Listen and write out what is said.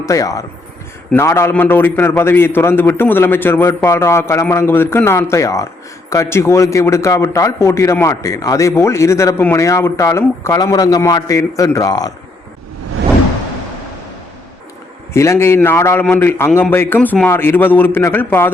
தயார். நாடாளுமன்ற உறுப்பினர் பதவியை துறந்துவிட்டு முதலமைச்சர் வேட்பாளராக களமிறங்குவதற்கு நான் தயார். கட்சி கோரிக்கை விடுக்காவிட்டால் போட்டியிட மாட்டேன். அதேபோல் இருதரப்பு முனையாவிட்டாலும் களமிறங்க மாட்டேன் என்றார். இலங்கையின் நாடாளுமன்றில் அங்கம் வகிக்கும் சுமார் 20 உறுப்பினர்கள்.